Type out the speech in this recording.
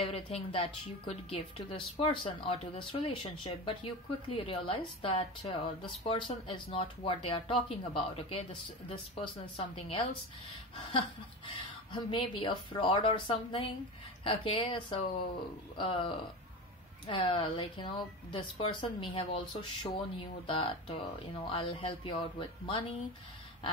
Everything that you could give to this person or to this relationship, but you quickly realize that this person is not what they are talking about. Okay, this person is something else. Maybe a fraud or something. Okay, so like, this person may have also shown you that I'll help you out with money.